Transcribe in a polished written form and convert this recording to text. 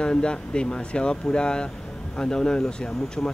Anda demasiado apurada, anda a una velocidad mucho más